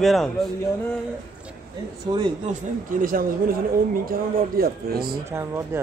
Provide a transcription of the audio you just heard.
Beramiz. Bo'ladigani so'raydi do'stim, kelishamiz, bunisini 10 ming kam bor deyapmiz. 10 ming kam bor deyapti.